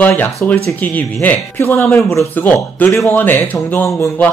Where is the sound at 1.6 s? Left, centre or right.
Left.